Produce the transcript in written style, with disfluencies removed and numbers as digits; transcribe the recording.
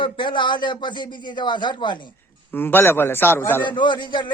પેલા આલે પછી બીજી દવા છાંટવાની. ભલે ભલે, સારું, ચાલો. અને નો રિઝલ્ટ.